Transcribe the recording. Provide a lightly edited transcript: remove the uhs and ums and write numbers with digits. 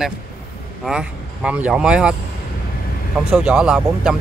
Đó, mâm vỏ mới hết. Thông số vỏ là 400.